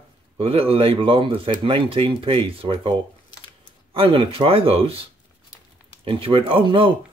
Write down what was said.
with a little label on that said 19p. So I thought, I'm going to try those. And she went, oh no,